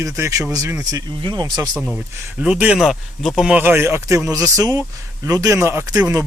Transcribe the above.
Їдете, якщо ви з Вінниці, і він вам все встановить. Людина допомагає активно ЗСУ, людина активно.